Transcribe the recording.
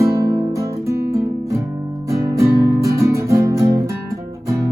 (no speech)